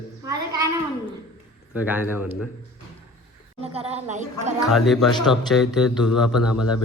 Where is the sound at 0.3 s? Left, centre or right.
Centre.